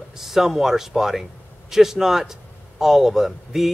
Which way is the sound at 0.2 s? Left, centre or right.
Centre.